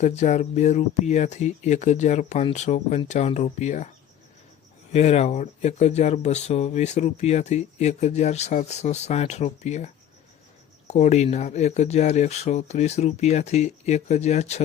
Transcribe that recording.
1002 રૂપિયાથી 1555 રૂપિયા. વેરાવળ 1220 રૂપિયાથી 1760 રૂપિયા. કોડીનાર 1130 રૂપિયાથી 1600.